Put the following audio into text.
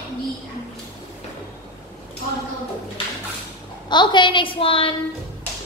Đi ăn. Con cơm. Okay, next one.